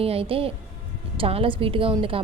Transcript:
అయితే చాలా స్వీట్గా ఉంది.